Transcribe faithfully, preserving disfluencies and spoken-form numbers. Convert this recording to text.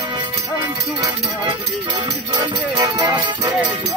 Танцуй, не жалей локтей.